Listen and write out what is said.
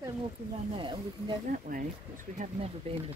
Go walking round there, and we can go that way, which we have never been before.